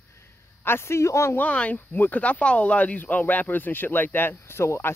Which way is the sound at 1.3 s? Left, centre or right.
Left.